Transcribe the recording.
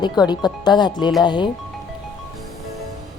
कढीपत्ता घातलेला आहे.